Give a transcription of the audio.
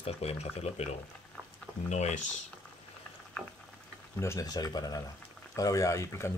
Estas podríamos hacerlo, pero no es necesario para nada. Ahora voy a ir picando.